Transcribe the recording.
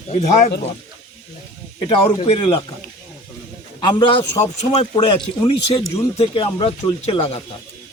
বিধায়কগণ, এটা অরূপের এলাকা, আমরা সব সময় পড়ে আছি। 19শে জুন থেকে আমরা চলছে লাগাতার।